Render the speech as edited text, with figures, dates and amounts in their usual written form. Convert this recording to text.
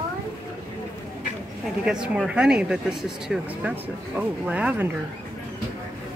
I need to get some more honey, but this is too expensive. Oh, lavender.